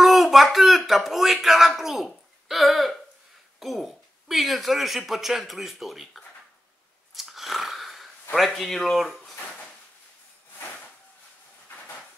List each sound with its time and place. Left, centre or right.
0.0 s speech: centre
7.2 s a sound: centre
8.5 s speech: centre